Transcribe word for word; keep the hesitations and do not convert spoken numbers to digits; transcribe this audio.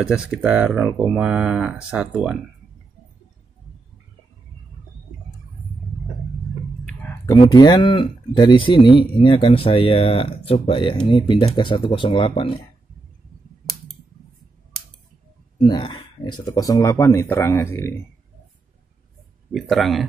Saja sekitar nol koma satuan. Kemudian dari sini ini akan saya coba ya, ini pindah ke seratus delapan ya. Nah, ini seratus delapan nih terangnya sini. Lebih terang ya.